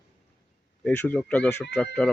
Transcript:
এই সুযোগটা যশোর ট্রাক্টর।